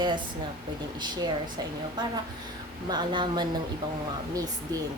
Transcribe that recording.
Na pwedeng i-share sa inyo para maalaman ng ibang mommies din.